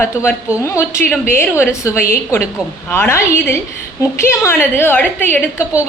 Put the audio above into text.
துவர்ப்பும் முற்றிலும் வேறு ஒரு சுவையை கொடுக்கும். ஆனால் இதில் முக்கியமானது அடுத்து எடுக்கப் போவது.